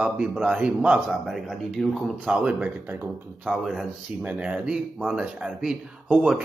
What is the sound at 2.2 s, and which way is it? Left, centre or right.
Speech, centre.